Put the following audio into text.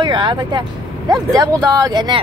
Your eyes like that. That devil dog and that.